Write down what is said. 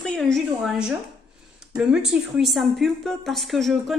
Pris un jus d'orange, le multifruit sans pulpe, parce que je